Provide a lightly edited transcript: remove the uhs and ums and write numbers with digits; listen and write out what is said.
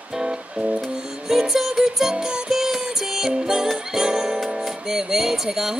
훌쩍훌쩍하게 하지 마요. 네, 왜 제가